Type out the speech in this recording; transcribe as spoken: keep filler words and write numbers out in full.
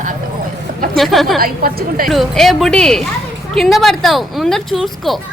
అవి పచ్చుకుంటాయి. ఏ బుడి, కింద పడతావు, ముందర చూసుకో.